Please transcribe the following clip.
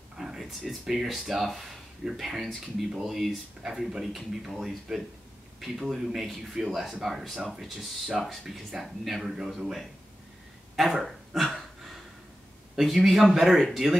It's bigger stuff. Your parents can be bullies. Everybody can be bullies, but people who make you feel less about yourself, it just sucks because that never goes away. Ever. Like, you become better at dealing